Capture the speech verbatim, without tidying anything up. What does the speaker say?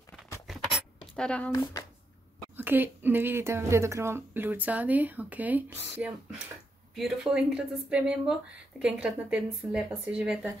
Tadam! Ok, ne vidite me v redu, ker imam luč zadaj, ok. Izgledam beautiful enkrat za spremembo, tako enkrat na teden sem lepa, saj že veste.